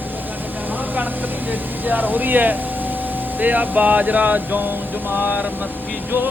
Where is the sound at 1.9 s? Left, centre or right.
Right.